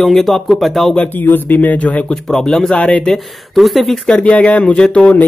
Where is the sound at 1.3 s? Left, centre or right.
Left.